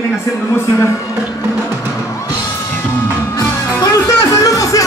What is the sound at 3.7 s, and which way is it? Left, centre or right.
Music, left.